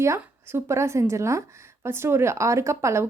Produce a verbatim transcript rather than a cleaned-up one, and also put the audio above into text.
சூப்பராக செஞ்சிடலாம். ஃபஸ்ட்டு ஒரு ஆறு கப் அளவு.